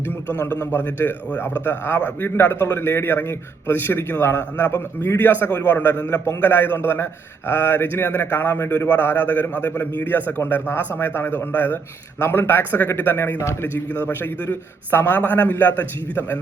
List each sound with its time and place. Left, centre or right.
0.6 s a man's voice: left
13.7 s a man's voice: left